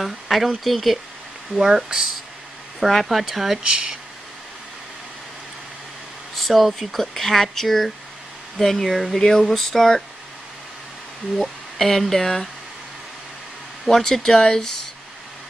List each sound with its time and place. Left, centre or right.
0.0 s speech: centre
1.6 s speech: centre
2.8 s speech: centre
3.6 s speech: right
6.3 s speech: centre
11.3 s speech: centre
13.8 s speech: centre